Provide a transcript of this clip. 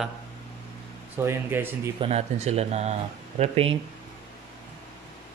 So ayan guys, hindi pa natin sila na repaint.